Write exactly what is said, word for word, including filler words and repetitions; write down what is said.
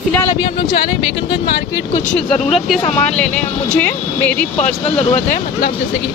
फिलहाल अभी हम लोग जा रहे हैं बेकनगंज मार्केट, कुछ ज़रूरत के सामान लेने हैं मुझे, मेरी पर्सनल ज़रूरत है, मतलब जैसे कि।